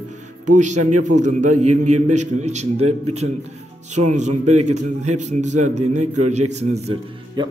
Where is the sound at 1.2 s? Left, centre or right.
Right.